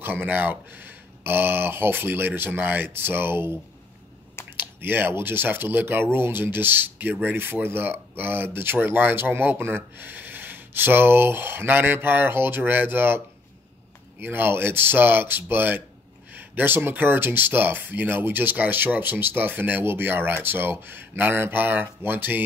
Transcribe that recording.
Coming out hopefully later tonight. So, yeah, we'll just have to lick our wounds and just get ready for the Detroit Lions home opener. So, Niner Empire, hold your heads up. You know, it sucks, but there's some encouraging stuff. You know, we just got to shore up some stuff, and then we'll be all right. So, Niner Empire, one team.